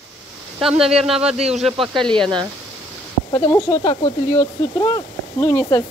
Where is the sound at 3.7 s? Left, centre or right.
Left.